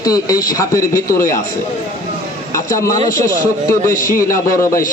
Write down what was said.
এই সাপের ভিতরে আছে। আচ্ছা, মানুষের শক্তি বেশি না বড় ভাই?